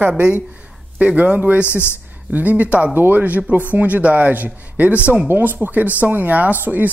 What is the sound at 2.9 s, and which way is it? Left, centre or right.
Speech, right.